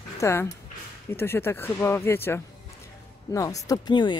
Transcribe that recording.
Te. I to się tak chyba, wiecie, no, stopniuje.